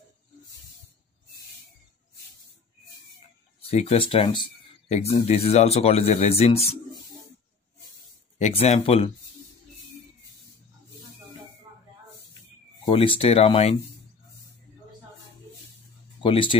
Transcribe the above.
Sequestrants. This is also called as the resins. Example, cholestyramine.